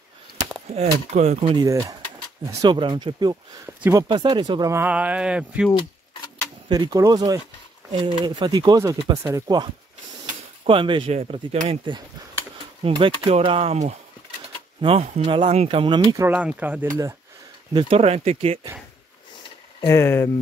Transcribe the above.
Come dire, sopra non c'è più, si può passare sopra, ma è più pericoloso e faticoso che passare qua. Qua invece è praticamente un vecchio ramo, no? Una lanca, una micro lanca del torrente che